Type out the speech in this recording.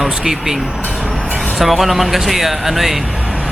Housekeeping. Sama ko naman kasi ano eh.